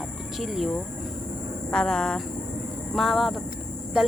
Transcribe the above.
At kutsilyo para.